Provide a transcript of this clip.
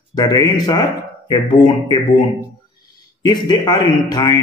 The rains are a boon, a boon. If they are in time.